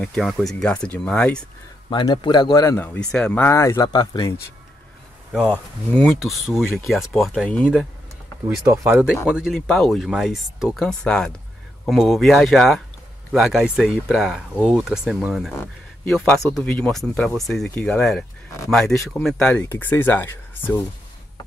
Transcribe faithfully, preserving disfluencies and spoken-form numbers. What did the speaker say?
Que é uma coisa que gasta demais, mas não é por agora não, isso é mais lá pra frente. Ó, muito sujo aqui as portas ainda. O estofado eu dei conta de limpar hoje, mas tô cansado. Como eu vou viajar, largar isso aí pra outra semana. E eu faço outro vídeo mostrando pra vocês aqui, galera. Mas deixa um comentário aí, o que que vocês acham? Se eu